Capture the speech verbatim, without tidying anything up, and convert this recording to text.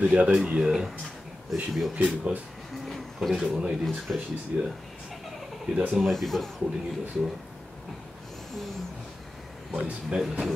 To the other ear, it should be okay because according to the owner, it didn't scratch his ear. He doesn't mind people holding it also. Mm. But it's bad also.